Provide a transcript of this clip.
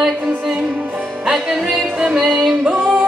I can sing, I can reap the rainbow.